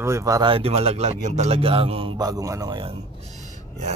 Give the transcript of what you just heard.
Para hindi malaglag, yun talaga ang bagong ano ngayon. Yan.